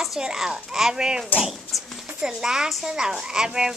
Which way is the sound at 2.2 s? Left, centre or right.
Centre.